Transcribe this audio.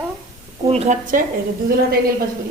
কুল খাচ্ছে, এই যে দুজন হাতে নেল পাশ।